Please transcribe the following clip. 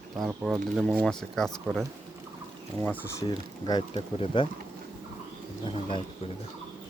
তারপর দিলে মৌমাছি কাজ করে, মৌমাছি শির গাইডটা করে দেয়, দেখেন গাইড করে দেয়।